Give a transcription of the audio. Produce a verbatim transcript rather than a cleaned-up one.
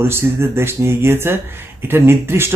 পরিস্থিতিতে দেশ নিয়ে গিয়েছে, এটা নির্দিষ্ট।